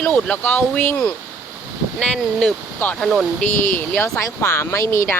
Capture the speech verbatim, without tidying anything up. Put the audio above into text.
หลุดแล้วก็วิ่ง แน่นหนึบเกาะถนนดี เลี้ยวซ้ายขวาไม่มีดัง